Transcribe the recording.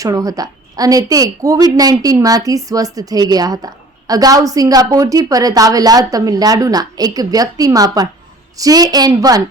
લક્ષણો હતા અને તે કોવિડ-19માંથી સ્વસ્થ થઈ ગયા હતા. અગાઉ સિંગાપોરથી પરત આવેલા તમિલનાડુના એક વ્યક્તિમાં પણ JN.1.